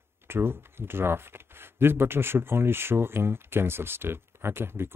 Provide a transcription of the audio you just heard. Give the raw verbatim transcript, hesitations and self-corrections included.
to draft. This button should only show in cancel state, okay, because